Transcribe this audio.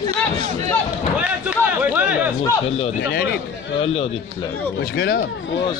واش اللي غادي عليك؟ اللي غادي تلعب. واش قالها؟.